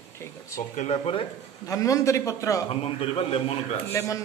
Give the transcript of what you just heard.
ଠିକ ଅଛି। ପକେଇଲା ପରେ ଧନ୍ୱନ୍ତରୀ ପତ୍ର। ଧନ୍ୱନ୍ତରୀ ବା ଲେମନ ଗ୍ରାସ। ଲେମନ।